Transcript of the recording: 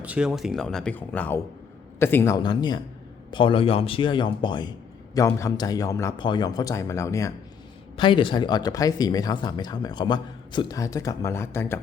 เชื่อว่าสิ่งเหล่านั้นเป็นของเรา แต่สิ่งเหล่านั้นเนี่ย พอเรายอมเชื่อยอมปล่อย ยอมทำใจยอมรับ พอยอมเข้าใจมาแล้วเนี่ย ไพ่ The Chariot กับไพ่สี่ไม้เท้าสามไม้เท้าหมายความว่าสุดท้ายจะกลับมารักกันกลับ